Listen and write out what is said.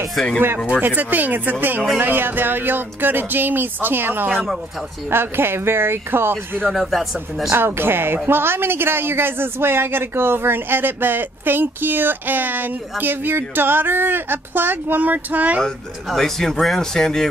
Thing, and we're working It's a thing. It's a thing. Yeah, you'll go to Jamie's channel. Off camera, we'll tell you. Okay, very cool. Because we don't know if that's something that's okay. Right. Well, I'm going to get out of your guys' way. I got to go over and edit, but thank you, and give your daughter a plug one more time. Lacey and Brand, San Diego.